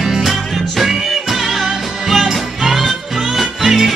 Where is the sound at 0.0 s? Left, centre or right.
Centre.